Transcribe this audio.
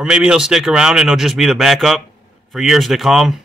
Or maybe he'll stick around and he'll just be the backup for years to come.